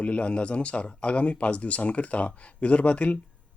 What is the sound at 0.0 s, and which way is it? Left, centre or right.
Speech, left.